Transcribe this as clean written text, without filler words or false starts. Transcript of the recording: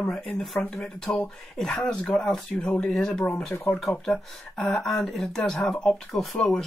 In the front of it at all. It has got altitude hold, it is a barometer quadcopter, and it does have optical flow as